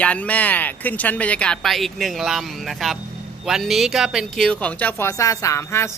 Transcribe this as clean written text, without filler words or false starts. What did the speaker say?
ยานแม่ขึ้นชั้นบรรยากาศไปอีกหนึ่งลำนะครับ วันนี้ก็เป็นคิวของเจ้า Forza 350